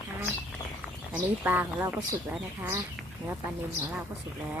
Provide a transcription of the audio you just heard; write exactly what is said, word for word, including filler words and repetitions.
ค่ะ อันนี้ปลาของเราก็สุกแล้วนะคะ เนื้อปลานิลของเราก็สุกแล้ว